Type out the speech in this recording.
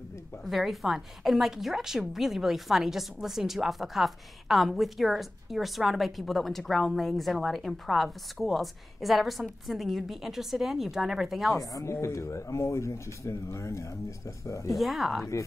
Very fun. And Mike, you're actually really, really funny. Just listening to you off the cuff, with you're surrounded by people that went to Groundlings and a lot of improv schools. Is that ever something you'd be interested in? You've done everything else. Yeah, You could do it. I'm always interested in learning. I'm just that's Yeah. You'd be a